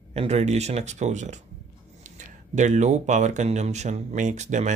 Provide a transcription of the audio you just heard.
and radiation exposure. Their low power consumption makes them